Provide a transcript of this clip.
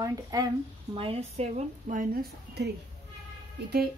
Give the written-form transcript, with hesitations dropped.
Point M -7 -3. इथे.